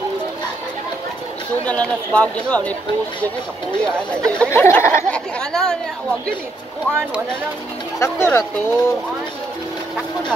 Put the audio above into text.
So na lang nas bag dyan, wala post dyan eh, kapuya, ana dyan eh. Ana, wag yun eh, kuan, wala lang. Sakto ra to. Kuan. Sakto na.